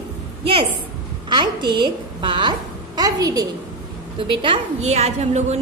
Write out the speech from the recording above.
Yes, I take bath every day. तो बेटा ये आज हम लोगों ने।